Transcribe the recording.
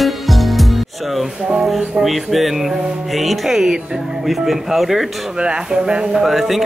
So we've been hayed. Hayed. We've been powdered. A little bit of aftermath. But I think